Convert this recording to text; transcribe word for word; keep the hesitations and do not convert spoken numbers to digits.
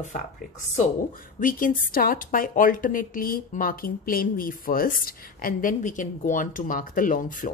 Fabric. So we can start by alternately marking plain weave first, and then we can go on to mark the long floor.